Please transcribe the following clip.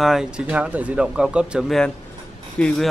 2 chính hãng tại di động cao cấp.vn. Khi quý